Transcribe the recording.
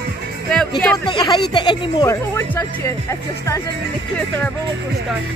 Well, you don't need to hide it anymore. People would judge you if you're standing in the queue for a roller coaster.